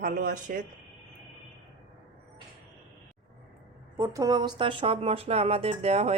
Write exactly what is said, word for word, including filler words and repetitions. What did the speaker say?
ভালো আসে। প্রথম অবস্থায় সব মশলা আমাদের দেওয়া হয়।